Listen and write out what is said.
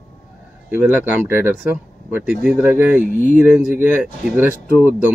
ಇವೆಲ್ಲ competitors. But ಇದ್ದಿದ್ರಾಗೆ ಈ ರೇಂಜಿಗೆ ಇದರಷ್ಟು ದಮ್.